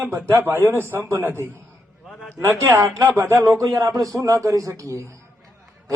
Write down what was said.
બધા ભાઈઓને સંપ નથી, નકે આટલા બધા લોકો યાર આપણે શું ના કરી શકીએ.